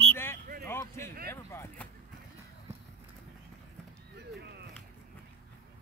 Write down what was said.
Do that, dog team, everybody.